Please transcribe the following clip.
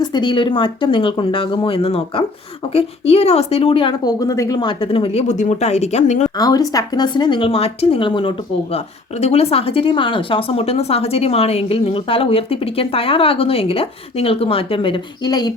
സ്ഥിതിയിൽ ഒരു മാറ്റം നിങ്ങൾക്കുണ്ടാകുമോ എന്ന് നോക്കാം. ഓക്കെ, ഈ ഒരു അവസ്ഥയിലൂടെയാണ് പോകുന്നതെങ്കിൽ മാറ്റത്തിന് വലിയ ബുദ്ധിമുട്ടായിരിക്കാം. നിങ്ങൾ ആ ഒരു സ്റ്റക്നെസ്സിനെ നിങ്ങൾ മാറ്റി നിങ്ങൾ മുന്നോട്ട് പോകുക. പ്രതികൂല സാഹചര്യമാണ്, ശ്വാസം മുട്ടുന്ന സാഹചര്യമാണ് എങ്കിൽ നിങ്ങൾ തല ഉയർത്തിപ്പിടിക്കാൻ തയ്യാറാകുന്നു എങ്കിൽ നിങ്ങൾക്ക് മാറ്റം വരും. ഇല്ല,